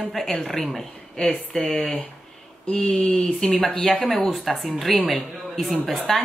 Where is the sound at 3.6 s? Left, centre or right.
Centre.